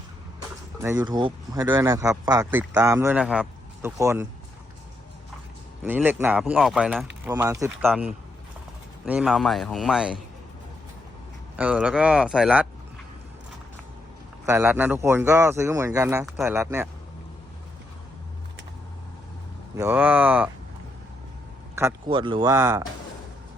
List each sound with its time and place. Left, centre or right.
0.8 s speech: centre
5.8 s speech: centre
11.5 s speech: centre
14.4 s speech: centre
19.7 s speech: centre
21.8 s speech: centre